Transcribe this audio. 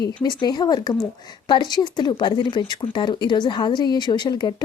మీ స్నేహవర్గము, పరిచయస్తులు పరిధిని పెంచుకుంటారు. ఈరోజు హాజరయ్యే సోషల్ గెట్